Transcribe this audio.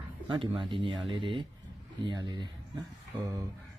နော်ဒီမှာဒီနေရာလေးတွေဒီနေရာလေးတွေနော်ဟို။